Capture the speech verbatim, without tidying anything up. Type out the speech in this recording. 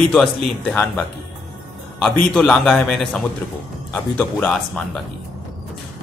तो असली इम्तिहान बाकी है। अभी तो लांघा है मैंने समुद्र को, अभी तो पूरा आसमान बाकी है।